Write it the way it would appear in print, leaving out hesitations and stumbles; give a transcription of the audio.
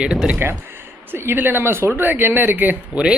எடுத்திருக்கேன். ஸோ இதில் நம்ம சொல்கிறதுக்கு என்ன இருக்குது? ஒரே